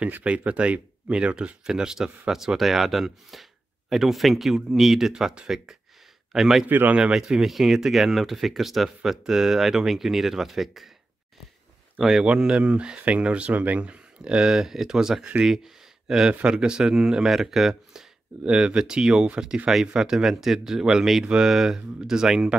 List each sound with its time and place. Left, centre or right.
0.5 s speech: right
1.6 s speech: centre
12.0 s speech: centre
12.3 s speech: right
18.4 s speech: centre